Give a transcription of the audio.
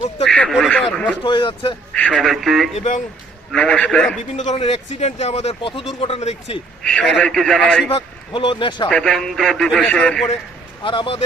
প্রত্যেকটা পরিবার নষ্ট হয়ে যাচ্ছে। সবাইকে এবং নমস্কার। বিভিন্ন ধরনের অ্যাক্সিডেন্ট যে আমাদের পথ দুর্ঘটনা দেখছি, সবাইকে জানাই 80 ভাগ হলো নেশা, স্বতন্ত্র দিবসের উপরে। আর আমাদের।